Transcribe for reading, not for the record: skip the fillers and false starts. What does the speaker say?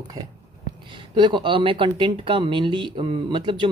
है। तो देखो मैं कंटेंट का मेनली मतलब जो।